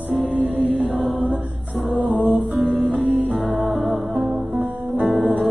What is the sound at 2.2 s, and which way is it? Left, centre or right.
Music, right.